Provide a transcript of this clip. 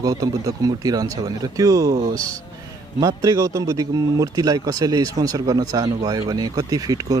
गौतम बुद्धको मूर्ति रहन्छ भनेर। त्यो मात्रै गौतम बुद्धको मूर्तिलाई कसैले स्पोन्सर गर्न चाहनुभयो भने कति फिटको?